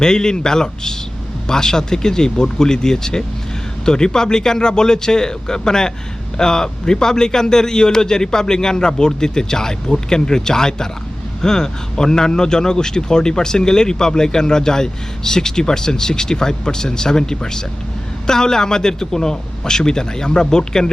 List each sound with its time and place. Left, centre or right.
0.0 s a man's voice: centre